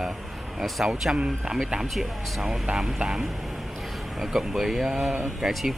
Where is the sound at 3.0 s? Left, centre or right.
Centre.